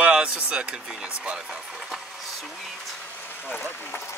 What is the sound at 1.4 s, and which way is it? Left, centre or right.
Vehicle, centre.